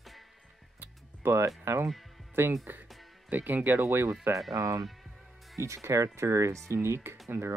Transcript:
But I don't think they can get away with that. Each character is unique in their